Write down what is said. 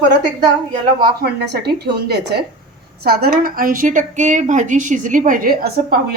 परत एकदा याला वाफ आणण्यासाठी ठेवून द्यायचं आहे. साधारण 80% भाजी शिजली पाहिजे असं पाहूया.